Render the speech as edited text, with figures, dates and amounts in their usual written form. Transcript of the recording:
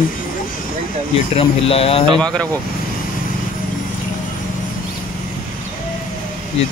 ये ड्रम हिलाया है, दबा के रखो। ये।